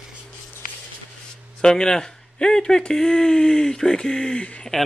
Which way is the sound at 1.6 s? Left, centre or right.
Centre.